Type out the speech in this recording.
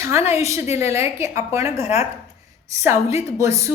छान आयुष्य दिलेलं आहे की आपण घरात सावलीत बसू.